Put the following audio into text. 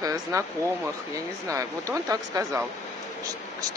знакомых, я не знаю. Вот он так сказал, что